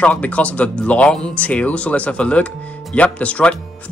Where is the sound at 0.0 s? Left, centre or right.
Centre.